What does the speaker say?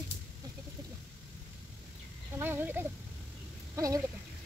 Mana nyurik itu? Mana nyurik itu?